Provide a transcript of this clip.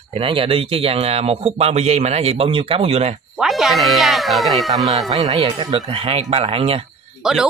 Thì nãy giờ đi cái dàn 1 phút 30 giây mà nãy giờ bao nhiêu cá bao nhiêu nè. Quá trời cái này tầm khoảng nãy giờ chắc được 2-3 lạng nha. Ủa đủ.